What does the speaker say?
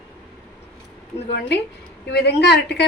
ఇదిగోండి, ఈ విధంగా అరటికాయ.